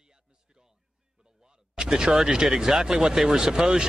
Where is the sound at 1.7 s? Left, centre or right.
Centre.